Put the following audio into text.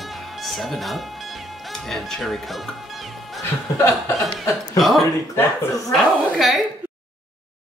7 Up and Cherry Coke. Oh. Pretty close. That's impressive. Oh, okay.